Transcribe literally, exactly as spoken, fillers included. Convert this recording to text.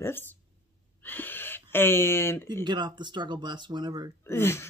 And you can get off the struggle bus whenever.